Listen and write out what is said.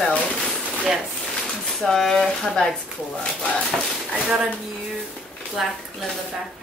Yes. So her bag's cooler, but I got a new black leather backpack.